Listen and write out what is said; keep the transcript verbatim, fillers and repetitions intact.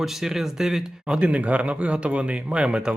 Watch Series дев'ять. Годинник гарно виготовлений, має металевий.